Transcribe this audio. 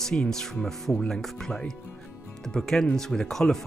Scenes from a full-length play. The book ends with a colophon.